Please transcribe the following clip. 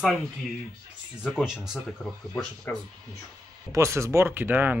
Сальники закончены с этой коробкой, больше показывать тут ничего. После сборки, да,